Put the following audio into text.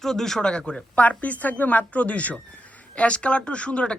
200 টাকা করে per piece থাকবে, মাত্র 200। অ্যাশ কালারটা সুন্দর একটা।